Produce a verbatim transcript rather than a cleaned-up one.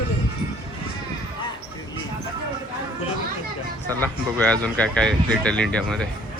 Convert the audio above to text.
चला बघूया अजून काय काय लिटल इंडियामध्ये.